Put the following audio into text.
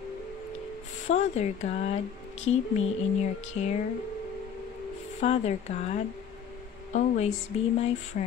Father God, keep me in your care. Father God, always be my friend.